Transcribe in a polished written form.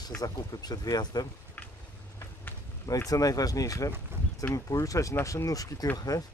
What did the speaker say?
Zakupy przed wyjazdem. No i co najważniejsze, chcemy poruszać nasze nóżki trochę.